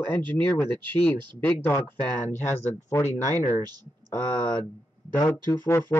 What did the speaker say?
Engineer with the Chiefs. Big Dog Fan has the 49ers. Doug 244.